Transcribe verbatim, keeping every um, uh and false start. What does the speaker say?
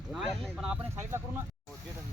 नाही, पण आपण साईडला करू ना.